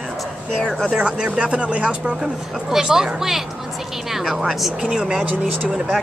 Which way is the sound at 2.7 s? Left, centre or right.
Centre.